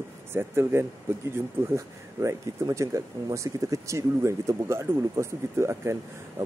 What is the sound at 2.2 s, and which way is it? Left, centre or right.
Speech, right.